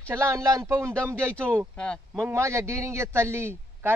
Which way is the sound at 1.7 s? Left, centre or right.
Centre.